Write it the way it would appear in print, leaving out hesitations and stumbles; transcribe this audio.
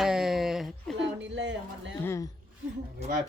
อ เรานี่เล่หมดแล้ว ไปไหว้